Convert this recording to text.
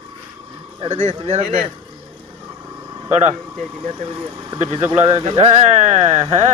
Eçé de, tumi ar de. Óra. Etu pise gula de naki? Hé, hé.